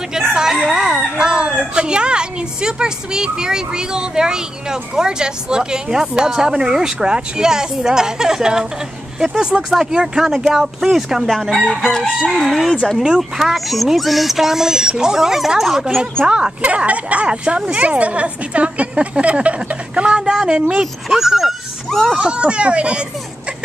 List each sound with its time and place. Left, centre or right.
0.3 s a sound: centre
1.1 s a woman's voice: centre
9.7 s a woman's voice: centre
16.2 s a woman's voice: centre
21.8 s speech: centre
22.1 s speech: centre